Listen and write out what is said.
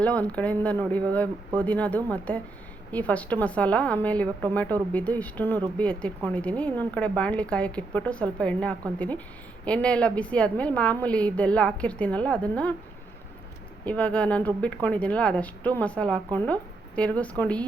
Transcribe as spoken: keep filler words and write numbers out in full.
ಎಲ್ಲ ಒಂದು ಕಡೆಯಿಂದ ನೋಡಿ, ಇವಾಗ ಪುದೀನದು ಮತ್ತು ಈ ಫಸ್ಟ್ ಮಸಾಲ, ಆಮೇಲೆ ಇವಾಗ ಟೊಮೆಟೊ ರುಬ್ಬಿದ್ದು ಇಷ್ಟನ್ನು ರುಬ್ಬಿ ಎತ್ತಿಟ್ಕೊಂಡಿದ್ದೀನಿ. ಇನ್ನೊಂದು ಕಡೆ ಬಾಣಲಿ ಕಾಯಕ್ಕೆ ಇಟ್ಬಿಟ್ಟು ಸ್ವಲ್ಪ ಎಣ್ಣೆ ಹಾಕ್ಕೊತೀನಿ. ಎಣ್ಣೆ ಎಲ್ಲ ಬಿಸಿ ಆದಮೇಲೆ ಮಾಮೂಲಿ ಇದೆಲ್ಲ ಹಾಕಿರ್ತೀನಲ್ಲ, ಅದನ್ನು ಇವಾಗ ನಾನು ರುಬ್ಬಿಟ್ಕೊಂಡಿದ್ದೀನಲ್ಲ ಅದಷ್ಟು ಮಸಾಲ ಹಾಕ್ಕೊಂಡು ತಿರುಗಿಸ್ಕೊಂಡು. ಈ.